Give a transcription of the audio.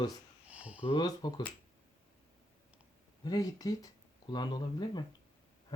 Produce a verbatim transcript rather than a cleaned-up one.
Fokus pokus. Nereye gitti it? Kulağında olabilir mi?